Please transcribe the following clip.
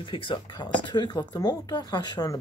Picks up Cars 2, collect them all. Dark Hush on the